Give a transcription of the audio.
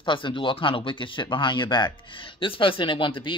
Person do all kind of wicked shit behind your back. This person didn't want to be